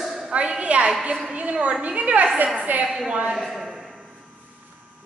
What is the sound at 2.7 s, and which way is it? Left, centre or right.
Speech, right.